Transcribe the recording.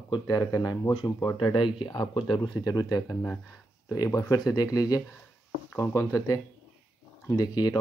आपको तैयार करना है। मोस्ट इंपॉर्टेंट है कि आपको ज़रूर से ज़रूर तैयार करना है। तो एक बार फिर से देख लीजिए कौन कौन से थे। देखिए।